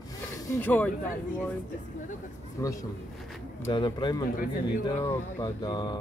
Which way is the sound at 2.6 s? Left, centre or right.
Centre.